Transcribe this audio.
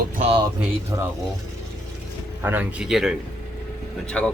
로타베이터라고 하는 기계를 작업.